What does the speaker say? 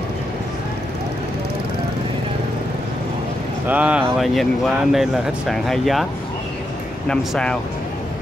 Đó, và nhìn qua đây là khách sạn Hyatt 5 sao.